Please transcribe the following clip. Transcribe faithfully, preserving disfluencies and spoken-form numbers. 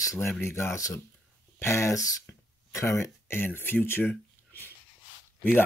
Celebrity gossip, past, current, and future. We got